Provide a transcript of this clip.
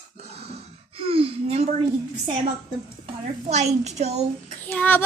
Remember you said about the butterfly joke? Yeah,